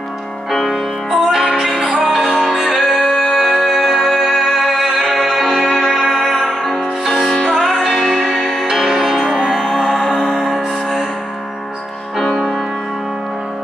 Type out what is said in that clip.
Or I can hold me right in your face.